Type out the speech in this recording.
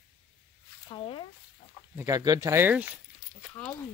Tires? They got good tires? Okay.